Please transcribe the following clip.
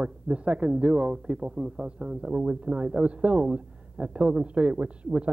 The second duo of people from the Fuzztones that we're with tonight. That was filmed at Pilgrim Street, which I